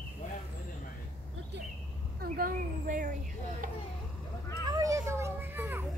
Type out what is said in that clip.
Look at, I'm going Larry. How are you doing that?